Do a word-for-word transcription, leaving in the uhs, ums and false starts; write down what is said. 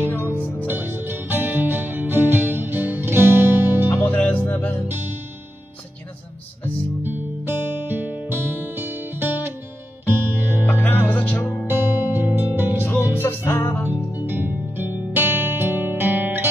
Noc srdce až srdce. A modré z nebe se ti na zem sneslo. Pak náhle začalo slunce vstávat.